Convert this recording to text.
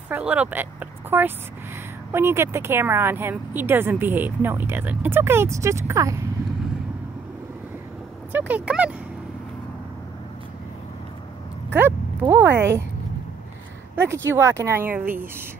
For a little bit, but of course, when you get the camera on him, he doesn't behave. No, he doesn't. It's okay, it's just a car. It's okay, come on. Good boy. Look at you walking on your leash.